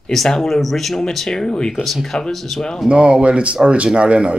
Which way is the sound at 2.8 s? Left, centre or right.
Right.